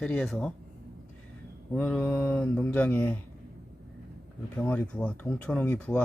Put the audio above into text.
체리에서 오늘은 농장에 그 병아리 부화, 동천홍이 부화.